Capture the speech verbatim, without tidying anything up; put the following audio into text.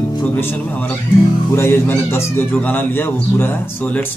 Progression में हमारा पूरा ये मैंने दस जो गाना लिया है वो पूरा है। So let's.